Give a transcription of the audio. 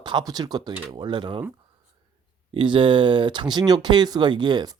다 붙일 것들이에요. 원래는 이제 장식용 케이스가 이게.